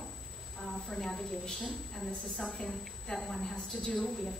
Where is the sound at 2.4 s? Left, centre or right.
Centre.